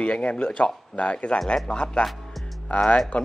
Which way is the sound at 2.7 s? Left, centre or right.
Left.